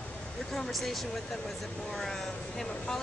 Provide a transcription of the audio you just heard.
Your conversation with him, was it more of him apologizing?